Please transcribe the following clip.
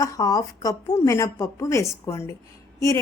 Half cup మినప్పప్పు వేసుకోండి. ఈ